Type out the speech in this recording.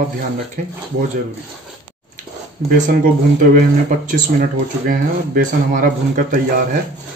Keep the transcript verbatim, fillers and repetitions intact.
आप ध्यान रखें, बहुत ज़रूरी। बेसन को भूनते हुए हमें पच्चीस मिनट हो चुके हैं और बेसन हमारा भूनकर तैयार है।